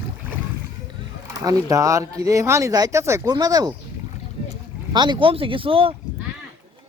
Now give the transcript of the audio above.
পানি ধার কি রে, পানি যাইতেছে, কমে যাবো। পানি কমছে কিছু।